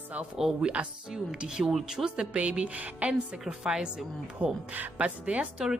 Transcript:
Or we assumed he will choose the baby and sacrifice Mpho. But their story.